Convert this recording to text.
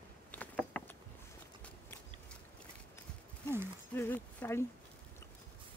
Le sali.